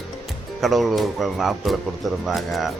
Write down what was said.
கடவுள் ஒரு நாட்களை கொடுத்துருந்தாங்க.